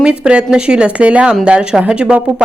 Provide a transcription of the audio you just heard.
नेहमीच प्रयत्नशील असलेल्या आमदार शहाजीबापू.